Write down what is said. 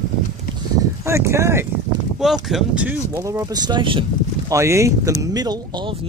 Okay, welcome to Wallarobba Station, i.e. the middle of